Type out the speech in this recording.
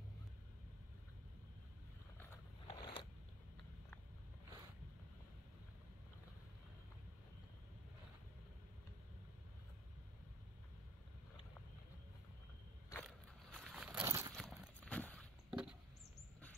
(no speech)